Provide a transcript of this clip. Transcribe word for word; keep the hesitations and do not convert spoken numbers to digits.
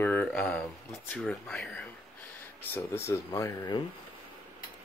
Um, let's tour my room. So this is my room.